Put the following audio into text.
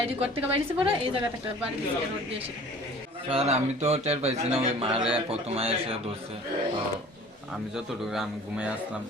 ঘর থেকে বাইরে পরে এই জায়গাতে একটা বাড়ি দিচ্ছে রোড দিয়ে এসে। স্যার, আমি তো টের পাইছি না, ওই মারে প্রথমে এসে ধরছে। তো আমি যতটুকু আমি ঘুমিয়ে আসলাম।